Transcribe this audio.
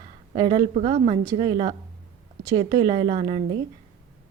వెడల్పుగా మంచిగా ఇలా చేత్తో ఇలా ఇలా అనండి.